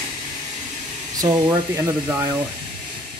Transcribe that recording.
So we're at the end of the dial.